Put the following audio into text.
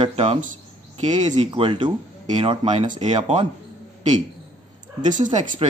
Terms, K is equal to A naught minus A upon T. This is the expression.